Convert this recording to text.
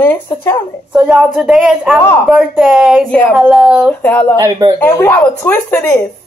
It's a challenge. So y'all, today is our birthday. Say hello. Hello. Happy birthday. And we have a twist to this.